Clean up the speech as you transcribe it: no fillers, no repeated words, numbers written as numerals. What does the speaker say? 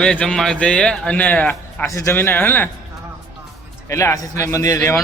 હવે જમવા જઈએ અને આશીષ જમીને આવ્યો ને, એટલે આશીષને મંદિરે રહેવાનું.